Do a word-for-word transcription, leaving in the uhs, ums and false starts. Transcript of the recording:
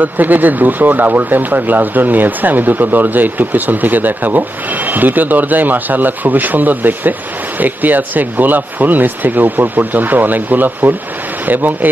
থেকে যে দুটো double temper glass door নিয়েছে, আমি দুটো দরজা একটু পিছন থেকে দেখাবো। দুটো দরজাই মাশাআল্লাহ খুবই সুন্দর দেখতে। একটি আছে গোলাপ ফুল, নিচ থেকে উপর পর্যন্ত অনেক গোলাপ ফুল, এবং এই।